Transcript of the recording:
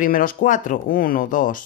Primeros cuatro, 1, 2,